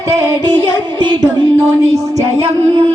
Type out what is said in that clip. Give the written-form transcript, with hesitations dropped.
തേടിയെത്തിടുന്നു നിശ്ചയം.